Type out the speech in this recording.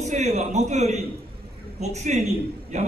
政はもとより国政人山。